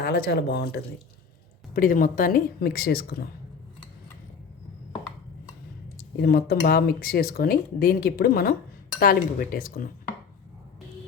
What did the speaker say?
చాలా చాలా బాగుంటుంది. ఇప్పుడు ఇది మొత్తాన్ని మిక్స్ చేసుకుందాం. ఇది మొత్తం బాగా మిక్స్ చేసుకొని దీనికి ఇప్పుడు మనం తాలింపు పెట్టేసుకుందాం.